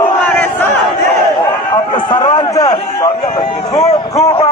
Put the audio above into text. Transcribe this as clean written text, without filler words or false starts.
आपलं सर्वांचं खूप खूप.